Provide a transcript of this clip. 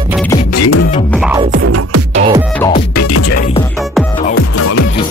DJ Malvo, o top DJ. Alto-falantes.